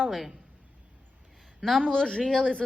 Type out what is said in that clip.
Нам ложили.